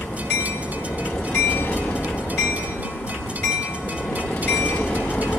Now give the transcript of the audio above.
(no speech)